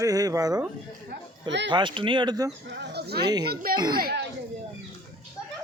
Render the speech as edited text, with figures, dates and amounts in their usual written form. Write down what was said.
હે પાછો પેલો ફાસ્ટ નહીં અડતો એ હે.